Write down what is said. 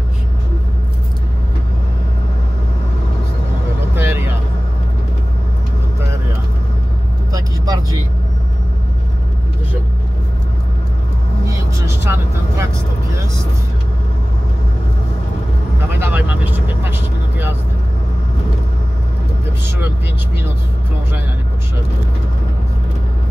Mówię, loteria. Loteria. Tu jakiś bardziej, widzę, że mniej uczęszczany ten truck stop jest. Dawaj, dawaj, mam jeszcze 15 minut jazdy. Pieprzyłem 5 minut krążenia niepotrzebnie.